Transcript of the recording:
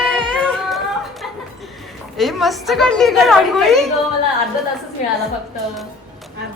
ए, मस्त काढली का रांगोळी? मला अर्धा तासच मिळाला फक्त.